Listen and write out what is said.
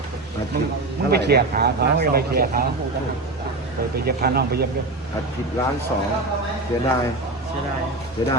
อัดฉีด มึงไปเคลียร์ขาเขาอย่าไปเคลียร์เขาไปเย็บพาน้องไปเย็บด้วย อัดฉีด1.2 ล้านเสียดาย เสียดาย เสียดาย